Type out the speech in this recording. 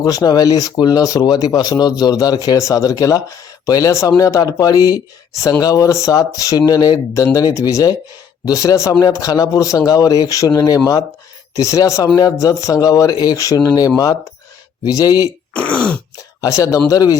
Krishna valley स्कूलनं सुरुवातीपासूनच जोरदार खेळ सादर केला. पहिल्या सामन्यात आटपाडी संघावर 7-0ने दणदणीत विजय. दुसऱ्या सामन्यात खानापूर संघावर 1-0ने मात. तिसऱ्या सामन्यात जत संघावर 1-0ने मात. विजयी अशा दमदार विजय.